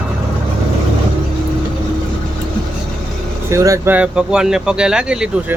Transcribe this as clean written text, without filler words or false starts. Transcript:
શિવરાજભાઈ ભગવાનને પગે લાગી લીધું છે.